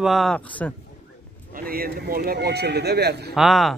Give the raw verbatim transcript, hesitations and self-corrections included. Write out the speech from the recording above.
Va qilsin. Mana endi mollar ochildi-da bu yoqda. Ha.